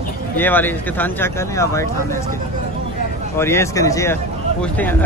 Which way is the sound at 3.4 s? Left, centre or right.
Centre.